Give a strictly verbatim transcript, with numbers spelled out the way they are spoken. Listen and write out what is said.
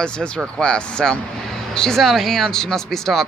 Was his request. So she's out of hand. She must be stopped.